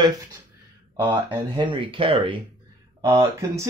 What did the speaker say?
Swift and Henry Carey.